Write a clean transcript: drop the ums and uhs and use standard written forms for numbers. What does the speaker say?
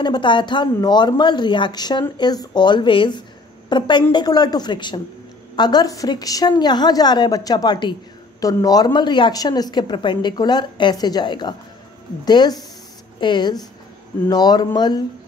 मैंने बताया था normal reaction is always perpendicular to friction. अगर फ्रिक्शन यहां जा रहा है बच्चा पार्टी, तो नॉर्मल रिएक्शन इसके परपेंडिकुलर ऐसे जाएगा। This is normal.